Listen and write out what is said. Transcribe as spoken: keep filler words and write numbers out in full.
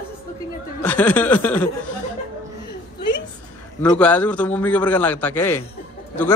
Just looking at the Please. No को आज तो मम्मी के बरगा लगता के जो।